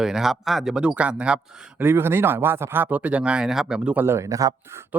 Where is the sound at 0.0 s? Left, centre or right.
Centre.